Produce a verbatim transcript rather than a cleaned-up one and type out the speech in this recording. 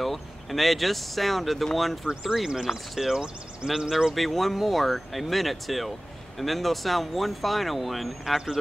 And they had just sounded the one for three minutes till, and then there will be one more a minute till, and then they'll sound one final one after the